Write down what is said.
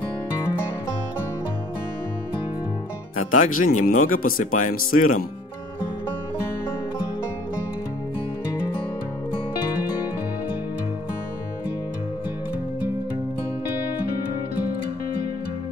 А также немного посыпаем сыром.